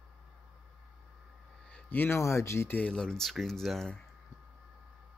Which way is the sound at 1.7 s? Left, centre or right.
Left.